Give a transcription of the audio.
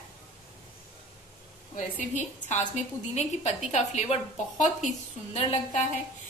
वैसे भी छाछ में पुदीने की पत्ती का फ्लेवर बहुत ही सुंदर लगता है।